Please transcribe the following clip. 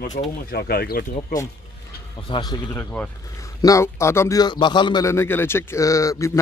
Maar komen, ik zal kijken wat erop komt. Als het hartstikke druk wordt. Nou, adam diyor bakalım hele ne gelecek. Bir.